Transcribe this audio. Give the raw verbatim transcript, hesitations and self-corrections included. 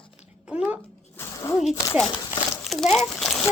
Bunu bu gitti. Ve.